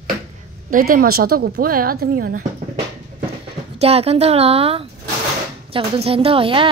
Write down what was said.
Đấy tên mà sáu tôi của bố ấy, thì mình nè. Chà con tao lo. Chà của tôi xem thôi á.